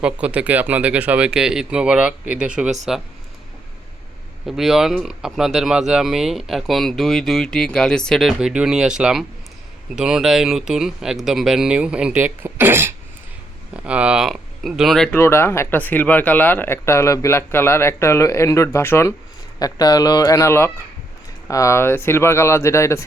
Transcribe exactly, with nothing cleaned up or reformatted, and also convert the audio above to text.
পক্ষ থেকে আপনাদেরকে সবাইকে ঈদ মোবারক, ঈদের শুভেচ্ছা। এভরিওয়ান, আপনাদের মাঝে আমি এখন দুই দুইটি গাড়ির সেটের ভিডিও নিয়ে আসলাম। দোনোটাই নতুন, একদম brand new intact. দোনোটাই ট্রোডা, একটা সিলভার কালার, একটা হলো ব্ল্যাক কালার, একটা হলো অ্যান্ড্রয়েড ভার্সন, একটা হলো analogue. Silver colour যেটা, এটা।